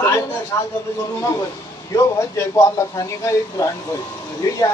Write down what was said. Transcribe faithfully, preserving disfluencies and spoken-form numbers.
यो भयो जयकुमार लखानी का एक ब्रांड भयो। ये।